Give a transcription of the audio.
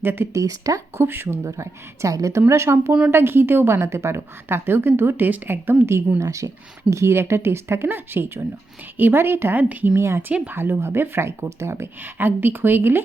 যাতে টেস্টটা খুব সুন্দর হয়। চাইলে তোমরা সম্পূর্ণটা ঘিতেও বানাতে পারো, তাতেও কিন্তু টেস্ট একদম দ্বিগুণ আসে। ঘির একটা টেস্ট থাকে না, সেই জন্য। এবার এটা ধিমে আছে ভালোভাবে ফ্রাই করতে হবে। একদিক হয়ে গেলে।